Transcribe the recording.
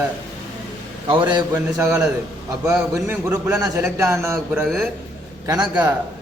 Coverage பண்ணி சகலது. அப்போ விண்மீன் குரூப்பில் நான் செலக்ட் ஆன பிறகு கணக்கா.